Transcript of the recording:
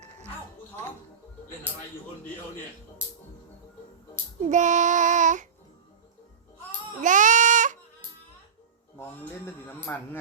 อ้าวอูทอง เล่นอะไรอยู่คนเดียวเนี่ย เด เด มองเล่นแต่สีน้ำมันไง